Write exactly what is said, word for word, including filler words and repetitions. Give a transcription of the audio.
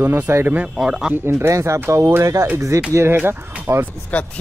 दोनों साइड में, और एंट्रेंस आपका वो रहेगा, एग्जिट ये रहेगा। और इसका।